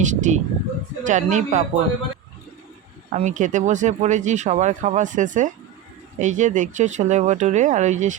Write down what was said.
মিষ্টি, চাটনি, পাঁপড়। আমি খেতে বসে পড়েছি সবার খাবার শেষে। এই যে দেখছো ছোলে ভাটুরে, আর ওই যে।